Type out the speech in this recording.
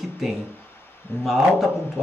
Que tem uma alta pontuação.